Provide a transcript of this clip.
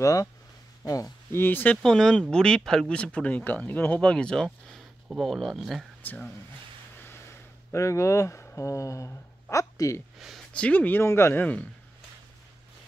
이 세포는 물이 8, 90%니까 이건 호박이죠. 호박 올라왔네. 자, 그리고 앞뒤 지금 이 농가는.